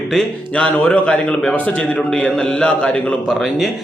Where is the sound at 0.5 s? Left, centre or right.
Left.